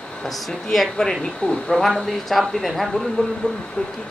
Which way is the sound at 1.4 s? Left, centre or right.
Left.